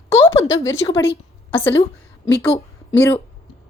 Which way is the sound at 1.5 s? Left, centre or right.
Left.